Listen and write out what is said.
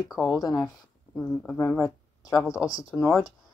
Cold, and I remember I traveled also to North.